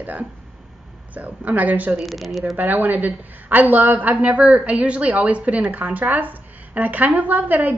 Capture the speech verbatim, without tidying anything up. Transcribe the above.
Done. So I'm not gonna show these again either, but I wanted to, I love, I've never, I usually always put in a contrast, and I kind of love that I